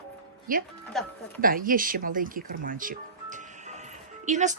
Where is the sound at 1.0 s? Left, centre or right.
Centre.